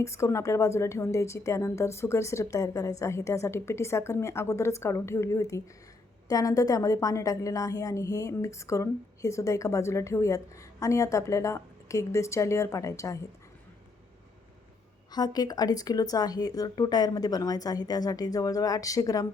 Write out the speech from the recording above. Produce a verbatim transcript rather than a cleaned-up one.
Mix करून आपल्याला बाजूला ठेवून द्यायची. त्यानंतर शुगर सिरप तयार करायचा आहे. त्यासाठी पिठी साखर मी अगोदरच काढून ठेवली होती. त्यानंतर त्यामध्ये पाणी टाकलेलं आहे आणि हे मिक्स करून हे सुद्धा एका बाजूला ठेवूयात. आणि आता आपल्याला केक बेसच्या लेअर पाडायच्या आहेत. हा केक अडीच किलोचा आहे, टू टायरमध्ये बनवायचा आहे. त्यासाठी जवळजवळ आठशे ग्राम.